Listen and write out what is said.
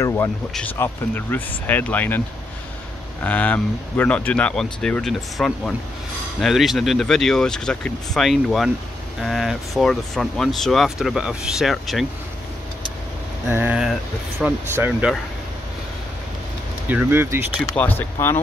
One, which is up in the roof headlining. We're not doing that one today, we're doing the front one. Now the reason I'm doing the video is because I couldn't find one for the front one, so after a bit of searching, the front sounder, you remove these two plastic panels.